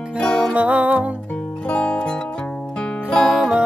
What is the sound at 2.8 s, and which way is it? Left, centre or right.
Music, centre.